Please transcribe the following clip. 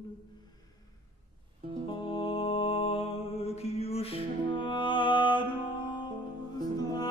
Hark, you shadows.